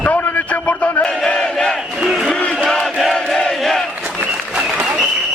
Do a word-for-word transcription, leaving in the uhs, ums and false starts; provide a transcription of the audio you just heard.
Onun için buradan Mücadeleye.